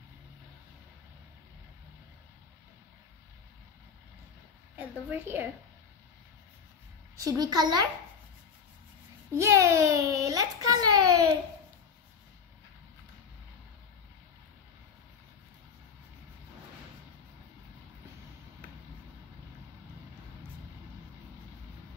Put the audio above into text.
And over here. Should we color? Yay! Let's color!